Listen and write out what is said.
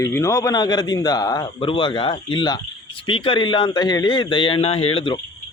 ವಿನೋಬನಗರದಿಂದ ಬರುವಾಗ ಇಲ್ಲ, ಸ್ಪೀಕರ್ ಇಲ್ಲ ಅಂತ ಹೇಳಿ ದಯಣ್ಣ ಹೇಳಿದ್ರು.